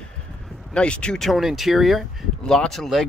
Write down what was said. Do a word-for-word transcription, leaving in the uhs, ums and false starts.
Nice two-tone interior, lots of leg